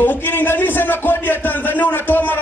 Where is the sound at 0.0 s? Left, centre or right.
Left.